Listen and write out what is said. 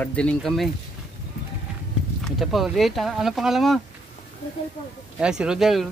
Gardening kami. Ito po, late, ano pangalan mo? Rodel po. Eh, si Rodel.